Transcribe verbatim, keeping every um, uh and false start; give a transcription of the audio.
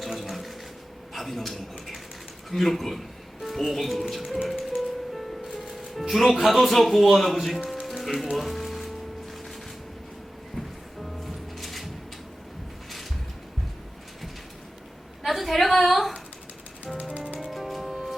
걱정하지 마. 밥이나 얻어먹고 올게. 흥미롭군. 보호검속으로 체포해. 주로 가둬서 보호하나 보지. 끌고 와. 나도 데려가요.